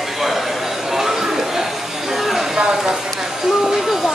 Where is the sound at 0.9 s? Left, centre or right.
Centre.